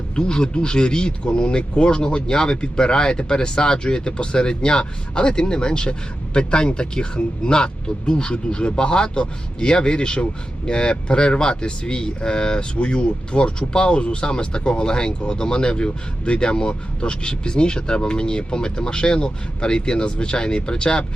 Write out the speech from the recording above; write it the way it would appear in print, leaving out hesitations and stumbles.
Дуже-дуже рідко, ну не кожного дня ви підбираєте, пересаджуєте посеред дня, але тим не менше питань таких надто дуже-дуже багато. І я вирішив перервати свою творчу паузу саме з такого легенького. До маневрів дійдемо трошки ще пізніше. Треба мені помити машину, перейти на звичайний причеп.